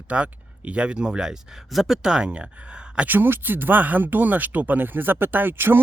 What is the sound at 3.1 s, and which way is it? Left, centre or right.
Speech, right.